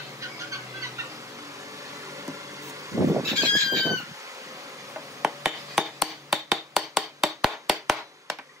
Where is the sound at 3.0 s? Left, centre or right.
Right.